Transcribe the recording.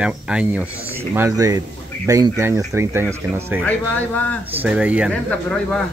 Años, más de 20 años, 30 años que no se Ahí va, ahí va. Se veían. Lenta, pero ahí va.